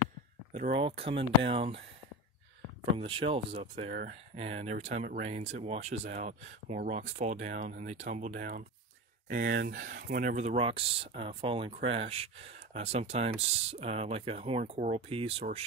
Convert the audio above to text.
that are all coming down from the shelves up there, and every time it rains it washes out, more rocks fall down and they tumble down. And whenever the rocks fall and crash, sometimes like a horn coral piece or